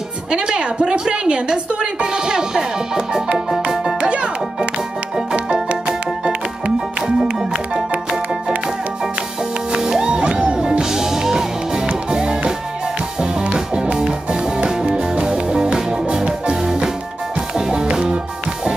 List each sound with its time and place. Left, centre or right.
0.3 s a woman's voice: right
3.3 s music: centre
3.6 s music: right
9.7 s music: centre